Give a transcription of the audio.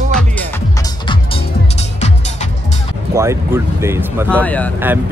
Quite good place, मतलब हाँ यार।